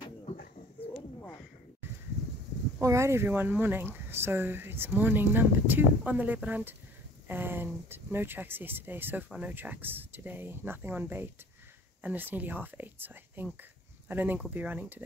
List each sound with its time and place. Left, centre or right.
2.8 s speech: right
3.3 s speech: right